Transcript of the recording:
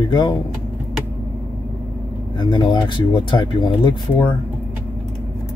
You go. And then it'll ask you what type you want to look for.